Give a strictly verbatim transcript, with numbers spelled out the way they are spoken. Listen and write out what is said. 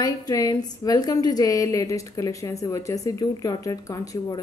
Hi friends, welcome to J A latest collections. వచ్చేసి jute georgette Kanchi border.